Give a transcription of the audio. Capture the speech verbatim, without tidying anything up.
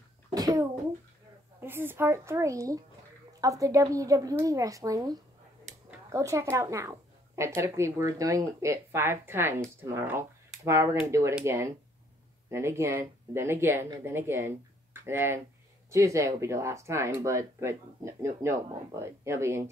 Two. This is part three of the W W E Wrestling. Go check it out now. And technically, we're doing it five times tomorrow. Tomorrow we're gonna do it again, then again, then again, and then again, and then Tuesday will be the last time, but, but no, no, no, it won't, but it'll be in.